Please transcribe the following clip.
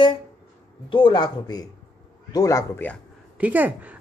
2 लाख रुपये, 2 लाख रुपया, ठीक है।